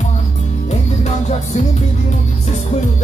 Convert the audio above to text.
En dibine ancak senin bildiğin o dipsiz kuyu.